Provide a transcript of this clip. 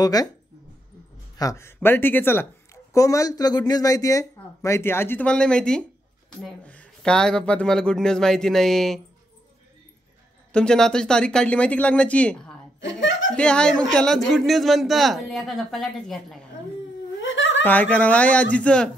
हो काय? हां, बरं ठीक आहे, चला. कोमल, तुला गुड न्यूज माहिती आहे? माहिती आहे. आजी, तुम्हाला नाही माहिती? नाही. काय बाप्पा, तुम्हाला गुड न्यूज माहिती नाही? तुमच्या नाताची तारीख काढली माहिती का लग्नाची? ते आहे, मग त्यालाच गुड न्यूज म्हणता. म्हणलं एखादा पलाटच घेतला का? काय करावं आहे आजीचं?